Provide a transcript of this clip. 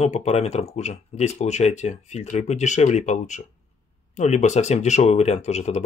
Но по параметрам хуже. Здесь получаете фильтры и подешевле, и получше. Ну, либо совсем дешевый вариант тоже тогда.